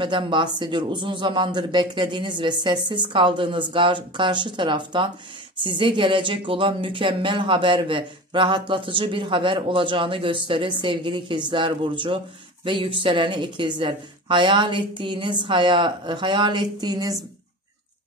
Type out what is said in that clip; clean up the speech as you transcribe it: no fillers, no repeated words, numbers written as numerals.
Bahsediyor. Uzun zamandır beklediğiniz ve sessiz kaldığınız karşı taraftan size gelecek olan mükemmel haber ve rahatlatıcı bir haber olacağını gösterir sevgili İkizler Burcu ve yükseleni ikizler. Hayal ettiğiniz.